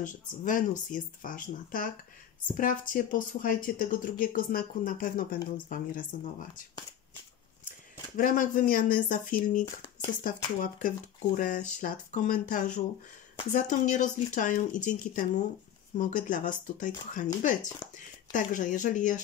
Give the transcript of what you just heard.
Księżyc, Wenus jest ważna, tak? Sprawdźcie, posłuchajcie tego drugiego znaku, na pewno będą z Wami rezonować. W ramach wymiany za filmik zostawcie łapkę w górę, ślad w komentarzu. Za to mnie rozliczają i dzięki temu mogę dla Was tutaj, kochani, być. Także jeżeli jeszcze